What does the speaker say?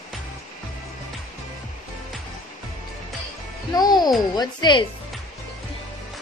No, what's this?